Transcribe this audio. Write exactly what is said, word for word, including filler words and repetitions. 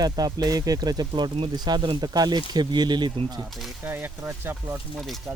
आता आपल्या एक एकराच्या प्लॉटमध्ये साधारणतः काल एक खेप गेलेली आहे तुमची. हा, आता एका एकराच्या प्लॉटमध्ये काल.